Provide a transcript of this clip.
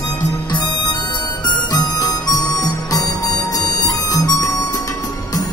(no speech)